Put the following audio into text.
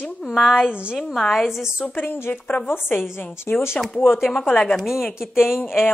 Demais, demais e super indico pra vocês, gente. E o shampoo, eu tenho uma colega minha que tem